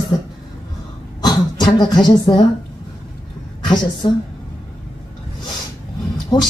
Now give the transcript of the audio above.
장가 가셨어요? 가셨어? 혹시?